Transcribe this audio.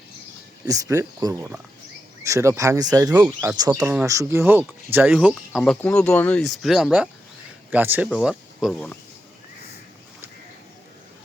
Spray করব না। সেটা ফাঙ্গিসাইড হোক আর ছত্রাকনাশকই হোক, যাই হোক, আমরা কোনো ধরনের স্প্রে আমরা গাছে ব্যবহার করব না।